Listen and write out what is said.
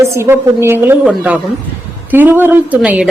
சிவ புண்ணியங்களுள் ஒன்றாகும். திருவருள் துணையுடன்.